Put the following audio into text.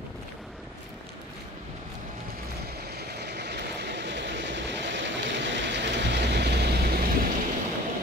(no speech)